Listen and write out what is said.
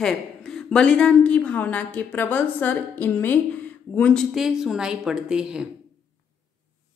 है। बलिदान की भावना के प्रबल स्वर इनमें गूंजते सुनाई पड़ते हैं।